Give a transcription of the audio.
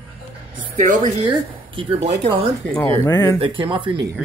Just stay over here. Keep your blanket on. Here, Oh, man. It came off your knee. Here.